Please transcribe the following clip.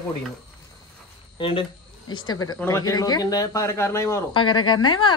പൊടിയുന്നു. ഇഷ്ടപ്പെട്ടു. നമ്മുടെ മറ്റേ ക്ലോക്കിന്റെ പകരക്കാരനായി മാറും. പകരക്കാരനായി മാറും.